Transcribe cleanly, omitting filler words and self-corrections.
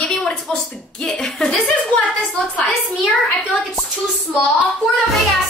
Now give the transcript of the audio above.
Giving what it's supposed to get. This is what this looks like. This mirror, I feel like it's too small for the big ass